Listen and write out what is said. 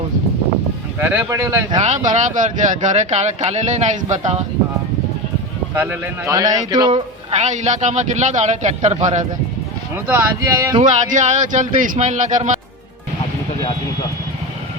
ઘરે પડ્યું લાયસન્સ. હા, બરાબર છે. ઘરે કાલે કાલે લઈને આવીશ બતાવવા. હા, કાલે લઈને અને અહીં તું આ ઇલાકામાં કેટલા દાડે ટ્રેક્ટર ફરે છે? હું તો આજે આવ્યો. તું આજે આવ્યો, ચલ તું ઇસ્માઇલ નગરમાં. હાથી.